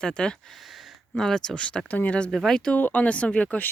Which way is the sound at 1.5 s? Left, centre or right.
Left.